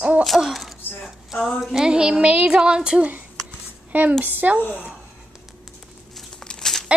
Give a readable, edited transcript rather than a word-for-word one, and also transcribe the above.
And he made onto himself.